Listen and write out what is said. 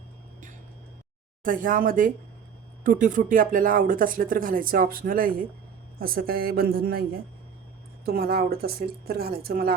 तर ह्यामध्ये टुटी फ्रुटी आपल्याला आवडत असलं तर घालायचं, ऑप्शनल आहे हे, असं काही बंधन नाही आहे. तुम्हाला आवडत असेल तर घालायचं, मला.